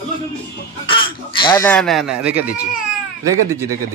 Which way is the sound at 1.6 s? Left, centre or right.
Centre.